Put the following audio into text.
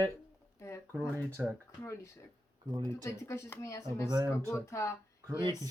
Króliczek. Króliczek. Króliczek. Tutaj tylko się zmienia Albo zamiast zajączek. koguta. Króliki.